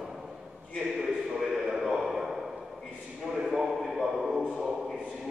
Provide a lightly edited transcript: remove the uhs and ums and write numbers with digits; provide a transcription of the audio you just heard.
Chi è questo Re della gloria? Il Signore forte e valoroso, il Signore.